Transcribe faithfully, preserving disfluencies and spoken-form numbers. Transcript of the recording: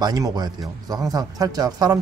많이 먹어야 돼요. 그래서 항상 살짝 사람.